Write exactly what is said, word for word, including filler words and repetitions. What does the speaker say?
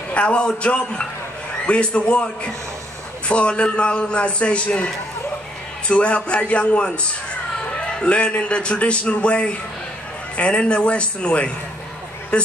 Our old job, we used to work for a little organization to help our young ones learn in the traditional way and in the Western way.